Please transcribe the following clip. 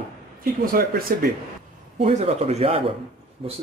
O que que você vai perceber? O reservatório de água,